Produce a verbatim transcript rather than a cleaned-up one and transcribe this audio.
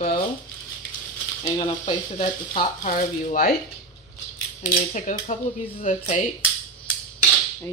Bow. And you're gonna place it at the top however you like. And then take a couple of pieces of tape. And